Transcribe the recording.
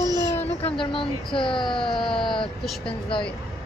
Unë nuk kam ndërmend të shpenzoj.